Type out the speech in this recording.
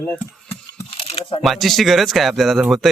माचीसची गरज काय आपल्याला? आता होतंय.